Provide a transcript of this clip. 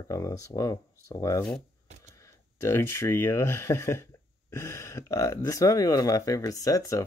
On this. Whoa, Salazzle. Dugtrio. This might be one of my favorite sets so